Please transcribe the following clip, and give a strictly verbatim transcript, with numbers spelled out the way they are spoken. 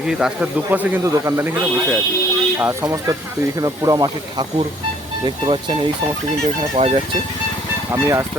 রাস্তার দুপাশে কিন্তু দোকানদানি এখানে বসে আছে। আর সমস্ত এখানে পোড়া মাটির ঠাকুর দেখতে পাচ্ছেন, এই সমস্ত কিন্তু এখানে পাওয়া যাচ্ছে। আমি আস্তে।